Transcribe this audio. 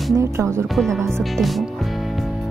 अपने ट्राउज़र को लगा सकते हो।